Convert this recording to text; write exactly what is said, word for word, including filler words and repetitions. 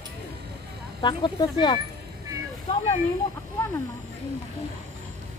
Takot na siya. Sama nimo ako na.